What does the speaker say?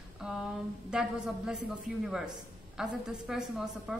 That was a blessing of universe, as if this person was a